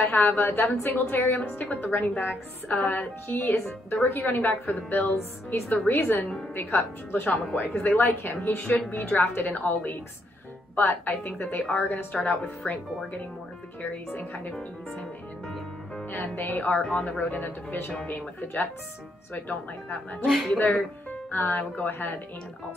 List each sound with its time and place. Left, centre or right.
0.0 s a woman's voice: left
16.1 s a woman's voice: left
20.2 s speech: centre
20.5 s a woman's voice: left